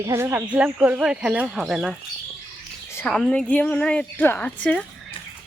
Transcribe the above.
এখানে ভাবছিলাম করবো, এখানেও হবে না। সামনে গিয়ে মনে হয় একটু আছে।